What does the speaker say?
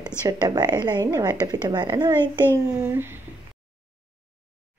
චුට්ටක් බය වෙලා ඉන්නේ, වටපිට බලනවා ඉතින්.